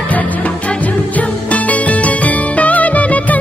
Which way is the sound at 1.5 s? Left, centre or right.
Left.